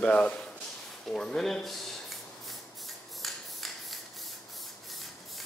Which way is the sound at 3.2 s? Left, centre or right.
Centre.